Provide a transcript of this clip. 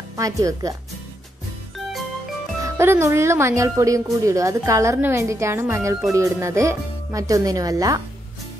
മാറ്റി വെക്കുക. ഒരു നുള്ളു മഞ്ഞൾപ്പൊടിയും കൂടി ഇടുക. അത് കളറിന് വേണ്ടിയിട്ടാണ് മഞ്ഞൾപ്പൊടി ഇടുന്നത്, മറ്റൊന്നിനുമല്ല.